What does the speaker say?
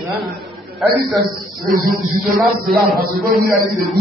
Elle dit c'est justement cela parce que lui a dit de.